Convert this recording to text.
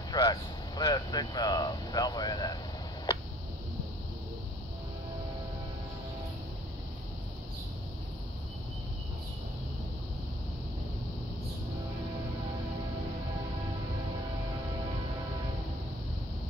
Track, clear signal, Salmo NS.